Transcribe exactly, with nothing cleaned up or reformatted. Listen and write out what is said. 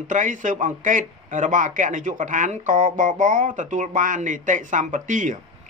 ន្ត្រីស៊ើបអង្កេតរបស់អគ្គនាយកដ្ឋានកបបទទួលបាននីតិសម្បទា។